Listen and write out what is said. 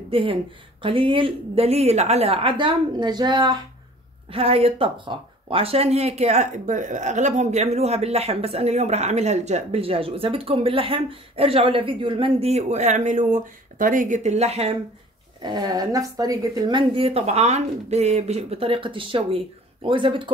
الدهن قليل دليل على عدم نجاح هاي الطبخة، وعشان هيك أغلبهم بيعملوها باللحم، بس أنا اليوم راح اعملها بالدجاج. وإذا بدكم باللحم ارجعوا لفيديو المندي واعملوا طريقة اللحم نفس طريقة المندي طبعا بطريقة الشوي. وإذا بدكم.